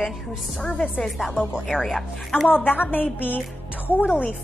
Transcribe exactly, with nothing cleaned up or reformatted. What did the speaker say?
Who services that local area. And while that may be totally